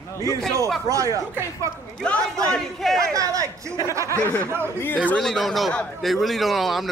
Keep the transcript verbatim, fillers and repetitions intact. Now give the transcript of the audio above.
Me and Zoe fry up. You can't fuck with me. You Nobody cares. I got like Q B. They really don't know. They really don't know I'm the.